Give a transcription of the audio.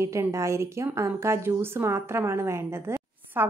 ഉണ്ടായിരിക്കും. നമുക്ക് ആ ജ്യൂസ് മാത്രമാണ് വേണ്ടത്.